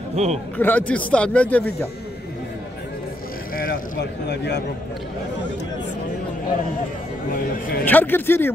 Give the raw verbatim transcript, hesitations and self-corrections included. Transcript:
كل عندي استطاع ما بك. خيرات تبارك الله ديال رب. شحال قلتي لي؟